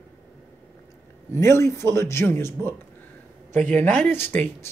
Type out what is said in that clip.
Neely Fuller Jr.'s book, The United States.